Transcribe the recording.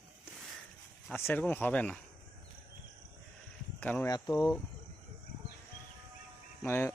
আর সেরকম হবে না, কারণ এত মানে।